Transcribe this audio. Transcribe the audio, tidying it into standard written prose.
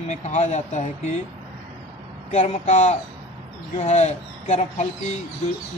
में कहा जाता है कि कर्म का जो है, कर्म फल की जो।